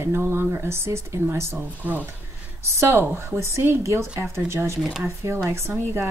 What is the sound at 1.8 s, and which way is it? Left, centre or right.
A woman's voice, right.